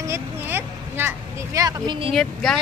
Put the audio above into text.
Ngit-ngit. Nga, di biya kami ni Ngit, guys.